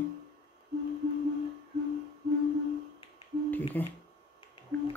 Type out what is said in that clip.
ठीक है।